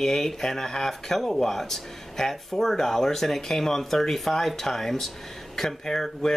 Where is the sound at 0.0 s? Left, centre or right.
Centre.